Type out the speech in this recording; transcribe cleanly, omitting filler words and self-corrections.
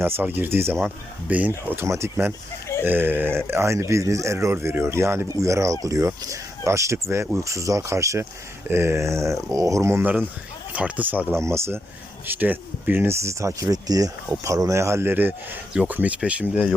Kimyasal girdiği zaman beyin otomatikmen aynı bildiğiniz error veriyor. Yani bir uyarı algılıyor. Açlık ve uykusuzluğa karşı o hormonların farklı salgılanması, işte birinin sizi takip ettiği o paranoya halleri, yok MİT peşimde, yok.